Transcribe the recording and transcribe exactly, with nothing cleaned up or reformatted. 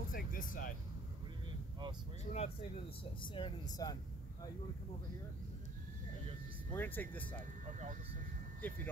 We'll take this side. What do you mean? Oh, swinging? So we're not standing in the, staring in the sun. Uh, you want to come over here? Are you guys just We're gonna take this side. Okay, I'll just switch. If you don't.